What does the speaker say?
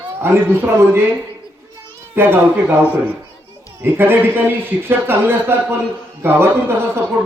आणि दुसरा म्हणजे त्या गावचे गावकरी. एखाद्या ठिकाणी शिक्षक चांगले असतात, पण गावातून तसा सपोर्ट.